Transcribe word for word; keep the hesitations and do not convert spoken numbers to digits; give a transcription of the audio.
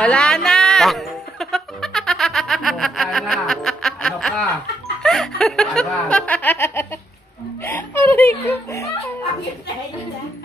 Wala na! Ano ka? Ano ka? Aray. Aray ko.